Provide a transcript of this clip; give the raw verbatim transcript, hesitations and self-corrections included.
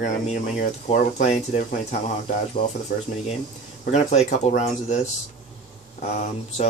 Gonna meet them here at the court. We're playing today. We're playing Tomahawk Dodgeball for the first minigame. We're gonna play a couple rounds of this. Um, so.